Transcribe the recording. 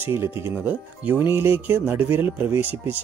എത്തിക്കുന്നത്. യോനിയിലേക്ക് നടുവിരൽ പ്രവേശിപ്പിച്ച്.